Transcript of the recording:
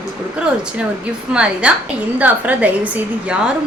கொடுக்குற ஒரு சின்ன ஒரு கிஃப்ட் மாதிரி தான். இந்த ஆஃபரை தயவு செய்து யாரும்